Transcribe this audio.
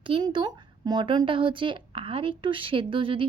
কিন্তু মটনটা হচ্ছে আর একটু সেদ্ধ যদি।